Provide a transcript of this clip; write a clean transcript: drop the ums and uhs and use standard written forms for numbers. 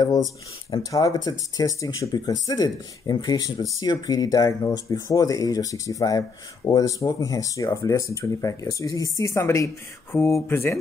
Levels, and targeted testing should be considered in patients with COPD diagnosed before the age of 65 or the smoking history of less than 20 pack years. So you see somebody who presents